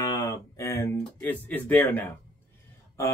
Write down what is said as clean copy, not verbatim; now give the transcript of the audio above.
And it's there now.